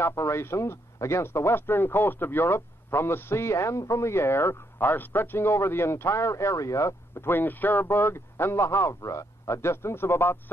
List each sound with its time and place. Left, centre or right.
0.0 s speech: left
7.2 s speech: left